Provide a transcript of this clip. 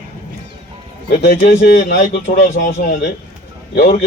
మీరు దయచేసి నాయకులు చూడాల్సిన అవసరం ఉంది. ఎవరికి.